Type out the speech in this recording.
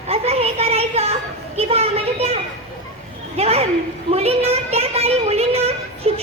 असं हे करायचं की बा म्हणजे त्या जेव्हा मुलींना, त्या काळी मुलींना.